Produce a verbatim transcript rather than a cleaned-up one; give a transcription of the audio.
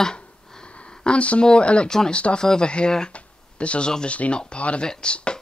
And some more electronic stuff over here. This is obviously not part of it.